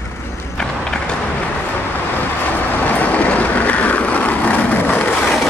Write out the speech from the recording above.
(no speech)